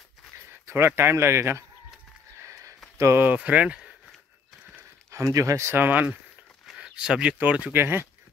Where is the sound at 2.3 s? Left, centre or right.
Right.